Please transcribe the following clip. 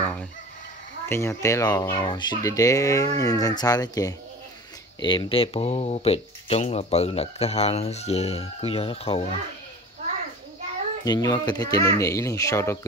Rồi thế nhà té là sẽ để nhân dân xa đấy chị em đây bố bị trong là bự là cái hà nó về cứ do nó khâu à nhưng mà cái thế chị này nhảy lên sau đó.